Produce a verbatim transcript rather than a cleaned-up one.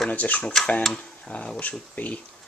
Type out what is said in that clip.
An additional fan, uh, which would be